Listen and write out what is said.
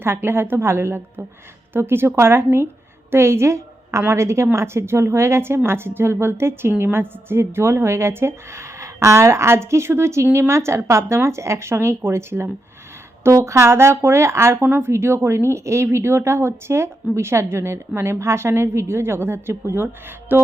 থাকলে হয়তো ভালো লাগতো। তো কিছু করার নেই। তো এই যে আমার এদিকে মাছের ঝোল হয়ে গেছে। মাছের ঝোল বলতে চিংড়ি মাছের ঝোল হয়ে গেছে। আর আজকে শুধু চিংড়ি মাছ আর পাবদা মাছ একসঙ্গেই করেছিলাম। তো খাওয়া দাওয়া করে আর কোনো ভিডিও করিনি। এই ভিডিওটা হচ্ছে বিসর্জনের, মানে ভাসানের ভিডিও জগদ্ধাত্রী পুজোর। তো।